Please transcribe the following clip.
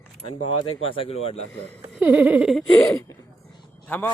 आणि भावाचा एक 5-6 किलो वाढला असणार. थांबा.